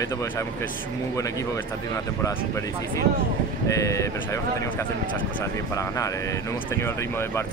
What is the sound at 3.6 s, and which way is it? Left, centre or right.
Speech, centre.